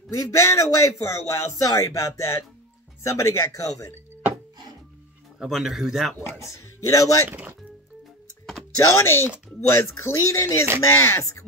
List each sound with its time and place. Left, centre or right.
0.1 s speech: left
3.6 s speech: left
5.4 s a man's voice: centre
6.2 s speech: left
7.2 s speech: right
8.7 s speech: left